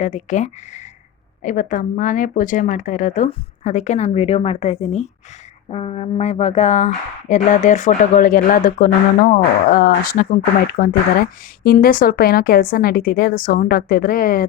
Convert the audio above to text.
ಇಡೋದಕ್ಕೆ. ಇವತ್ತು ಅಮ್ಮನೇ ಪೂಜೆ ಮಾಡ್ತಾಯಿರೋದು, ಅದಕ್ಕೆ ನಾನು ವೀಡಿಯೋ ಮಾಡ್ತಾಯಿದ್ದೀನಿ. ಅಮ್ಮ ಇವಾಗ ಎಲ್ಲ ದೇವ್ರ ಫೋಟೋಗಳಿಗೆಲ್ಲದಕ್ಕೂ ಅರ್ಶಿನ ಕುಂಕುಮ ಇಟ್ಕೊತಿದ್ದಾರೆ. ಹಿಂದೆ ಸ್ವಲ್ಪ ಏನೋ ಕೆಲಸ ನಡೀತಿದೆ, ಅದು ಸೌಂಡ್ ಆಗ್ತಿದ್ರೆ.